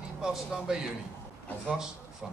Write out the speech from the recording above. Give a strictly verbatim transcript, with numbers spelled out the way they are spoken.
Die passen dan bij jullie. Alvast van.